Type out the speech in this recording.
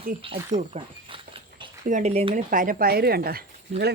അടിച്ചു കൊടുക്കണം. ഇത് കണ്ടില്ലേ നിങ്ങൾ പയറ് കണ്ട? നിങ്ങൾ.